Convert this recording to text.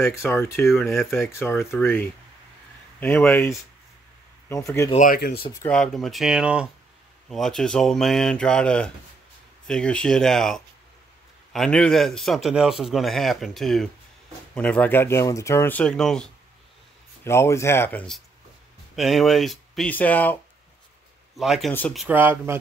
FXR2 and FXR3. Anyways, don't forget to like and subscribe to my channel. Watch this old man try to figure shit out. I knew that something else was going to happen too. Whenever I got done with the turn signals, it always happens. But anyways, peace out. Like and subscribe to my